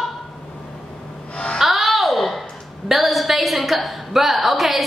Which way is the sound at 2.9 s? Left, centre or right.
Centre.